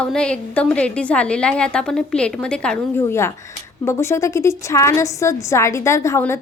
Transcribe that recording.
घावणं एकदम रेडी झालेलं आहे. आता आपण प्लेटमध्ये काढून घेऊया. बघू शकता किती छान असं जाळीदार घावणं.